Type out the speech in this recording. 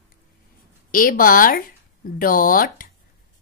A bar dot.